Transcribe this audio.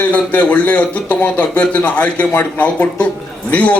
ಒಳ್ಳೆಯ ಅತ್ಯುತ್ತಮವಾದ ಅಭ್ಯರ್ಥಿನ ಆಯ್ಕೆ ಮಾಡಿ ನಾವು ಕೊಟ್ಟು ನೀವು.